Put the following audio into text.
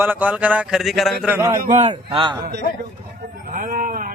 मला कॉल करा, खरेदी करा मित्रांनो. बर. हा.